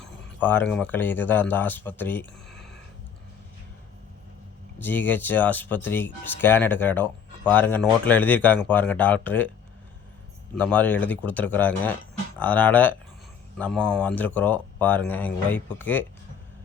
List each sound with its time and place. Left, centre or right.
0.0 s speech: centre
4.8 s speech: centre
10.6 s speech: centre